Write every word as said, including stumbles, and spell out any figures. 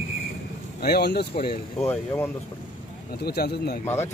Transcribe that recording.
हे on the spot. हय, हे on the spot. तुका चान्सूच ना. म्हाका.